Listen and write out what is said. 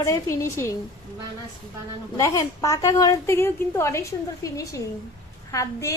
Finishing দেখেন, পাকা ঘরের থেকেও কিন্তু অনেক সুন্দর ফিনিশিং, হাত দিয়ে।